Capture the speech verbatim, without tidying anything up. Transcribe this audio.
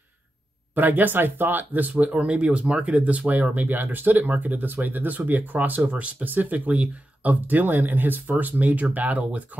But I guess I thought this would, or maybe it was marketed this way, or maybe I understood it marketed this way, that this would be a crossover specifically of Dylan and his first major battle with